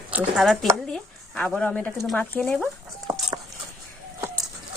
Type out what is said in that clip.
তো সাদা তেল দিয়ে আবারও আমি এটা কিন্তু মাখিয়ে নেব।